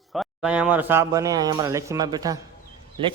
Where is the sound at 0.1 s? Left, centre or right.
Centre.